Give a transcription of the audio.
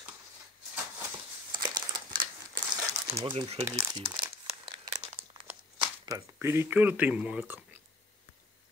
Смотрим, что здесь есть. Так, перетертый мак.